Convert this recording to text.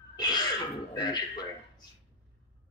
Thank you.